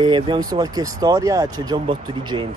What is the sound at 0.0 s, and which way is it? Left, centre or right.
Speech, centre.